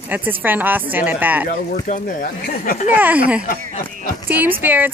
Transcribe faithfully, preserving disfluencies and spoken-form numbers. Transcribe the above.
That's his friend Austin at bat. You got to work on that. Yeah. Team spirits.